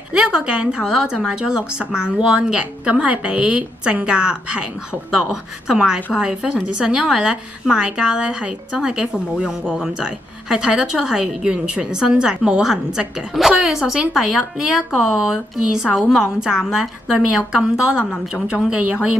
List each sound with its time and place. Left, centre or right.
0.1 s a woman's voice: centre